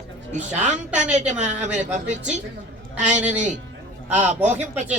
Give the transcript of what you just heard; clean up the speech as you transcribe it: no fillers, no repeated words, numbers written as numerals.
ఈ శాంత అనేటి ఆమెను పంపించి ఆయనని ఆ మోహింపచేసి.